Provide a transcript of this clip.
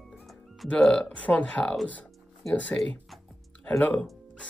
The front house, you can say hello.